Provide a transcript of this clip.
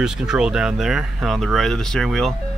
Cruise control down there on the right of the steering wheel.